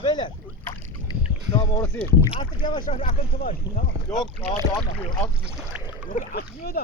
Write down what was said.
Beyler. Tamam, orası iyi. Artık yavaş yavaş akıntı var. Tamam. Yok abi, akmıyor, akmıyor. Yok, akmıyor da.